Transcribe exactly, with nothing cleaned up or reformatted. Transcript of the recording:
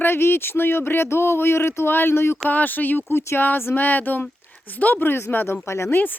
Правічною обрядовою ритуальною кашею кутя з медом, з доброю з медом паляницею.